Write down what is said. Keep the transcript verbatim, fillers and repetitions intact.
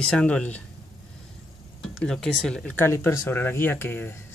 Utilizando el, lo que es el, el caliper sobre la guía que.